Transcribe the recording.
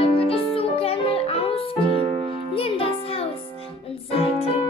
Würde ich so gern mal ausgehen. Nimm das Haus und sei glücklich.